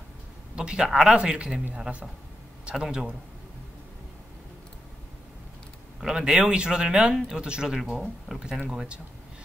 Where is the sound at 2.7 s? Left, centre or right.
Centre.